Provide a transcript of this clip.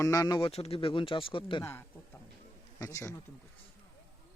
অন্যান্য বছর কি বেগুন চাষ করতেন? না, করতাম না। আচ্ছা। নতুন করছি।